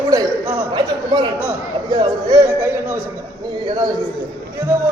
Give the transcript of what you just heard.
ராஜகுமாரன் அப்படிங்கிற அவரு. கையில என்ன வச்சிருக்க? நீ என்ன வச்சிருக்கீங்க? ஏதோ.